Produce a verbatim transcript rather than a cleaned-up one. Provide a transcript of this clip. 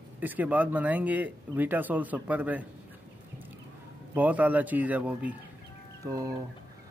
इसके बाद बनाएंगे वीटासोल सुपर पे, बहुत आला चीज़ है वो भी। तो।